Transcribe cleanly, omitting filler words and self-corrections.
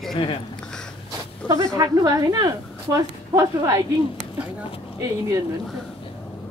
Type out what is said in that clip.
तपाईँ थाक्नु भयो होइन? फर्स्ट हो हाइकिङ? ए, हिँडिरहनु हुन्छ।